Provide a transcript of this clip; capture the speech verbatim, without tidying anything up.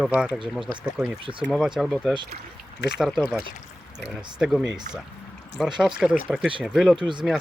Także można spokojnie przycumować albo też wystartować e, z tego miejsca. Warszawska to jest praktycznie wylot już z miasta.